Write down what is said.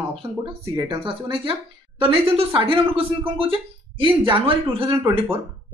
Option କୋଉଟା? C right answer ଆସିବ। Next ଯିବା। ତ ନେକ୍ସଟ କିନ୍ତୁ 60 ନମ୍ବର କ୍ୱେଶ୍ଚନ କ'ଣ କହୁଛି? In January 2024।